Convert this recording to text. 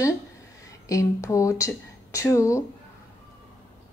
Import 2.